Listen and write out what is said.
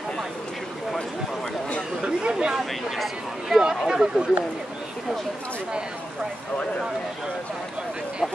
Yeah, I think they're doing.